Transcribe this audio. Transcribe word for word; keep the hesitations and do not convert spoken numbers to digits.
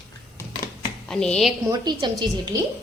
અને એક મોટી ચમચી જેટલી.